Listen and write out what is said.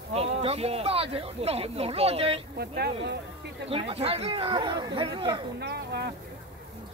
Cov Hmoob npaj ces nom loj ces kuv mas thaiv xwb.